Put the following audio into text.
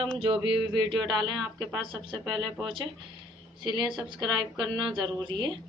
हम जो भी वीडियो डालें आपके पास सबसे पहले पहुँचे, इसीलिए सब्सक्राइब करना ज़रूरी है।